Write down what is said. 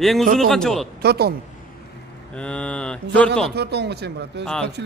Эң узуну канча болот? 4,10. 4,10. 4,10го чейин барат. Өзү.